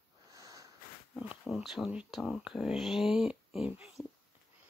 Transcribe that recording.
En fonction du temps que j'ai. Et puis,